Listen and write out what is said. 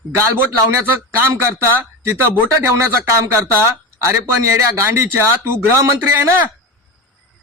गालबोट लावण्याचं काम करता, तिथं बोटं ठेवण्याचं काम करता. अरे पण येड्या गांडीच्या, तू गृहमंत्री आहे ना?